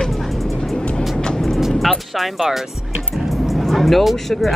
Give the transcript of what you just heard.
Outshine bars. No sugar.